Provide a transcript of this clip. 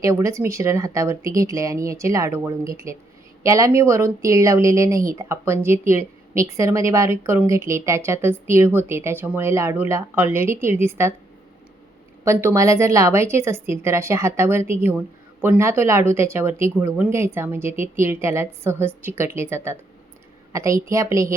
तेवढंच मिश्रण हातावरती घेतलं आहे आणि याचे लाडू वळून घेतलेत. याला मी वरून तीळ लावलेले नाहीत. आपण जे तीळ मिक्सरमध्ये बारीक करून घेतले त्याच्यातच तीळ होते, त्याच्यामुळे लाडूला ऑलरेडी तीळ दिसतात. पण तुम्हाला जर लावायचेच असतील तर असे हातावरती घेऊन पुन्हा तो लाडू त्याच्यावरती घोळवून घ्यायचा, म्हणजे ते तीळ त्याला सहज चिकटले जातात. आता इथे आपले हे